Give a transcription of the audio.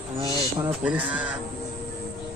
ওখানে পরিস্থিতি।